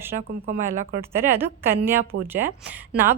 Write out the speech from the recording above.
ಅರಿಶಿನ ಕುಂಕುಮ ಎಲ್ಲ ಕೊಡ್ತಾರೆ. ಅದು ಕನ್ಯಾ ಪೂಜೆ. ನಾವು.